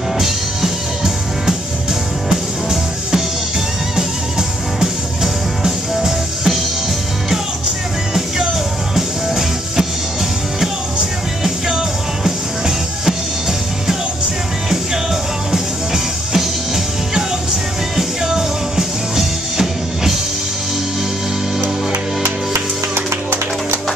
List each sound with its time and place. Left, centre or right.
0.2 s music: centre
3.9 s music: centre
8.9 s music: centre
11.7 s music: centre
17.9 s music: centre